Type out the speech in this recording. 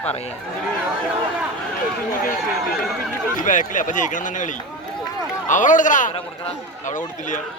പറയാ. ഈ ബാക്കിലെ അപ്പൊ ജയിക്കണം തന്നെ കളി. അവിടെ കൊടുക്കടാ, അവിടെ കൊടുത്തില്ല.